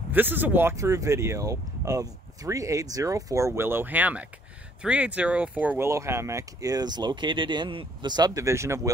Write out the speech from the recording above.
This is a walkthrough video of 3804 Willow Hammock. 3804 Willow Hammock is located in the subdivision of